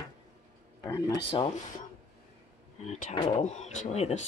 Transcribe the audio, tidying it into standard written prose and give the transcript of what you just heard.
Burn myself and a towel to lay this